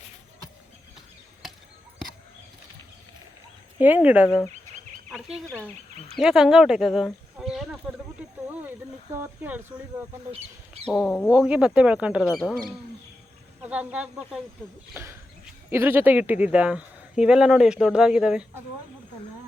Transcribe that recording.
ಏನು ಗಿಡ ಅದು? ಅಡಿಕೆ ಗಿಡ. ಯಾಕೆ ಹಂಗಾಗ್ಬಿಟ್ಟೈತೆ ಅದು? ಏನೋ ಕಡ್ದು ಬಿಟ್ಟಿತ್ತು, ಇದನ್ನ ನಿಕ್ಕ ಹೊತ್ತಿಗೆ ಎರಡು ಸುಳಿ ಬೆಳ್ಕೊಂಡೈತಿ. ಓ, ಹೋಗಿ ಮತ್ತೆ ಬೆಳ್ಕೊಂಡಿರೋದು ಅದು. ಅದು ಹಂಗಾಗ್ಬೇಕಾಗಿತ್ತು ಅದು. ಇದ್ರ ಜೊತೆಗೆ ಇಟ್ಟಿದ್ದಿದ್ದ? ಇವೆಲ್ಲ ನೋಡಿ ಎಷ್ಟು ದೊಡ್ಡದಾಗಿದ್ದಾವೆ. ಅದು ಹೋಗ್ಬಿಡ್ತಲ್ಲ.